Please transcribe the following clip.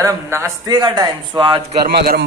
गरम नाश्ते का टाइम। सो आज गर्मा गर्म।